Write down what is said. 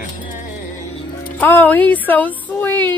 Oh, he's so sweet.